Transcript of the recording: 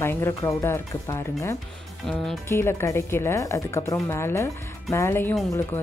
பயங்கர க்ரௌடாக இருக்குது பாருங்கள். கீழே கிடைக்கல. அதுக்கப்புறம் மேலேயும் உங்களுக்கு.